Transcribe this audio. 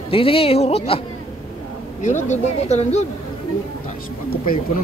Sige, sige, hurot ah. Yurot, dubo ko tanan gud. Ako pa yung kuno.